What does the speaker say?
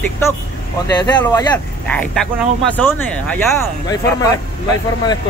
TikTok, donde sea lo va a hallar. Ahí está con los mazones, allá. No hay forma de.